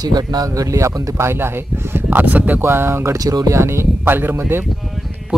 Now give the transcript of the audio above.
घटना घडली आपण ते पाहिलं आहे. आता सध्या गडचिरोली आणि पालघरमध्ये.